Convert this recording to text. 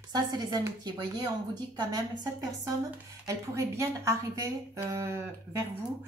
Ça, c'est les amitiés. Vous voyez, on vous dit quand même, cette personne, elle pourrait bien arriver vers vous.